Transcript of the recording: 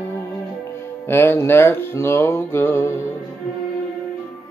And that's no good.